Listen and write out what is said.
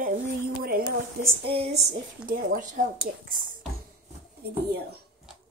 You wouldn't know what this is if you didn't watch Hubkicks video.